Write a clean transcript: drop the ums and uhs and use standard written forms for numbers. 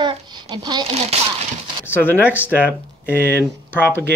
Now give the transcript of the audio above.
And put it in the pot. So the next step in propagating